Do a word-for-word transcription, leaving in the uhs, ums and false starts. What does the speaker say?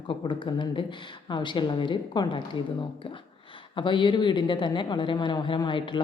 ഒക്കെ കൊടുക്കുന്നുണ്ട്. ആവശ്യമുള്ളവർ കോൺടാക്റ്റ് ചെയ്ത് നോക്കുക. അപ്പോൾ ഈ ഒരു വീടിന്റെ തന്നെ വളരെ മനോഹരമായിട്ടുള്ള.